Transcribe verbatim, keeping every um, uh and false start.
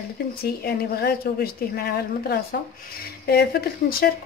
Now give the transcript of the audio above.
لبنتي، يعني بغاتو باش ديه معاها المدرسة، فقلت نشارك.